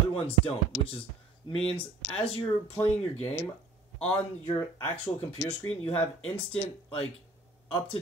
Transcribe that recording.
Other ones don't, which means as you're playing your game on your actual computer screen, you have instant, like, up to